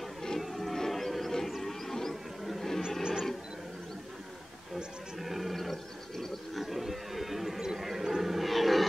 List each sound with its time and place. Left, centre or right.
0.4 s music: centre
0.7 s wild animals: centre
1.6 s music: centre
2.4 s a sound: centre
3.0 s wild animals: centre
5.2 s wild animals: centre
6.6 s a sound: centre